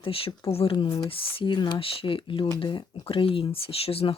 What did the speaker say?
Те, щоб повернулись всі наші люди, українці, що знаходяться.